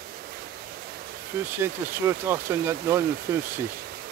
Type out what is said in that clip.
15.12.1859.